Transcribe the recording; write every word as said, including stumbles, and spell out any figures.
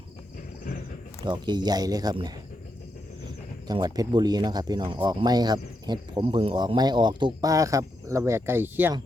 ดอกใหญ่ๆเลยครับเนี่ย จังหวัดเพชรบุรีนะครับ พี่น้องออกไหมครับเห็ดผมผึ่งออกไหมออกทุกป้าครับละแวกใกล้เคียง